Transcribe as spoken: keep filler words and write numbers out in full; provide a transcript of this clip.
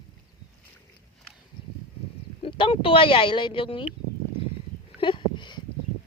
มันต้องตัวใหญ่เลยตรงนี้